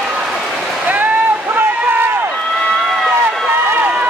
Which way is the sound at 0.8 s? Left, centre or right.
Right.